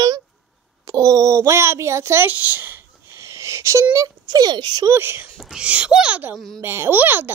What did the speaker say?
Oo, bayağı bir atış. Şimdi vuruyoruz. Vur. Vur adam be. Vur adam.